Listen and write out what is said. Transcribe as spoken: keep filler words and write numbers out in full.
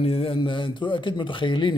ان انتوا أكيد متخيلين.